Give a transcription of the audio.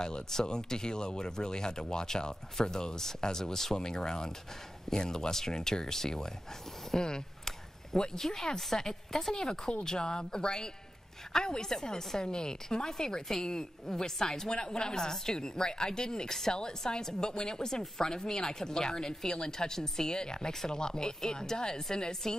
Islets. So Unktehila would have really had to watch out for those as it was swimming around in the Western Interior Seaway. What you have, doesn't he have a cool job? Right. I always That sounds so neat. My favorite thing with science, when I was a student, right, I didn't excel at science, but when it was in front of me and I could learn and feel and touch and see it. Yeah, it makes it a lot more fun. It does. And seeing